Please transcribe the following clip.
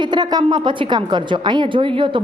ચિત્રકામમાં પછી કામ કરજો, અહીંયા જોઈ લ્યો તો.